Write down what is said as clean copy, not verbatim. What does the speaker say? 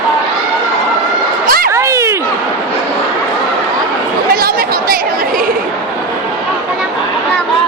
เฮ้ย ไปล้อมให้เขาเตะทำไม